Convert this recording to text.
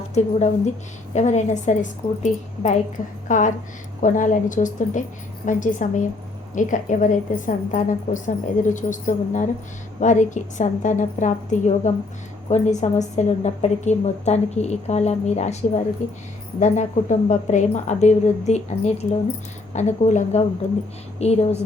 కూడా ఉంది. ఎవరైనా సరే scooty, bike, car కొనాలని చూస్తుంటే మంచి సమయం. ఇక ఎవరైతే సంతానం కోసం ఎదురు చూస్తూ ఉన్నారో వారికి సంతాన ప్రాప్తి యోగం. కొన్ని సమస్యలు ఉన్నప్పటికీ మొత్తానికి ఈ కాలం మీ రాశి వారికి ధన, కుటుంబ, ప్రేమ, అభివృద్ధి అన్నిటిలోనూ అనుకూలంగా ఉంటుంది. ఈరోజు.